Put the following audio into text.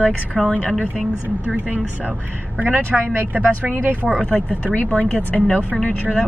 Likes crawling under things and through things, so we're gonna try and make the best rainy day fort with like the 3 blankets and no furniture that